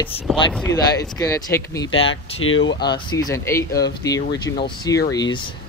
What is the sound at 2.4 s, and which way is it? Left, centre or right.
Speech, left.